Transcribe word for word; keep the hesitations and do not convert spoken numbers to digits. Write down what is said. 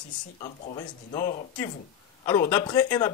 Ici en province du Nord Kivu. Alors, d'après un